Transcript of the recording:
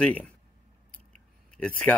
See, it's got